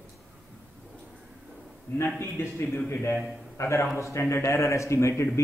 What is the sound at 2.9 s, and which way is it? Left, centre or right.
A man's voice, left.